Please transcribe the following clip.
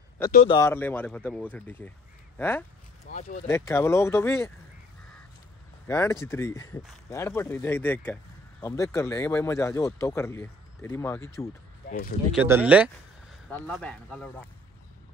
तो दार ले मारे फतेह बहुत दिखे हैं। देखा वो लोग तो भी गांड चित्री गांड पटरी देख देख के हम देख कर लेंगे भाई मजा जो होता कर लिए तेरी माँ की चूत। ठीक है दल्ले दल्ला बहन का लौड़ा।